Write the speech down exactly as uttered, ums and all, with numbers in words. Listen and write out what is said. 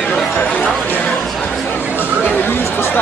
They used to stop.